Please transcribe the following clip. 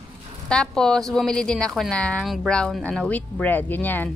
Tapos, bumili din ako ng brown wheat bread, ganyan.